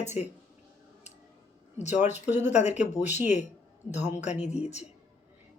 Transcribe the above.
আছে, জর্জ পর্যন্ত তাদেরকে বসিয়ে ধমকানি দিয়েছে।